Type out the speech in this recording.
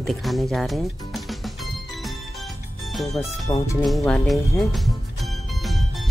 दिखाने जा रहे हैं। तो बस पहुंचने ही वाले हैं।